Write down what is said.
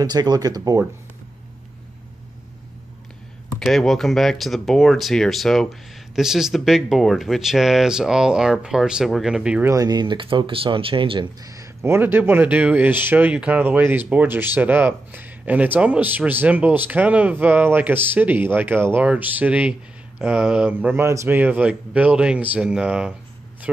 And take a look at the board. Okay, welcome back to the boards here. So this is the big board, which has all our parts that we're going to be really needing to focus on changing. What I did want to do is show you kind of the way these boards are set up, and it almost resembles kind of like a city, like a large city. Reminds me of like buildings and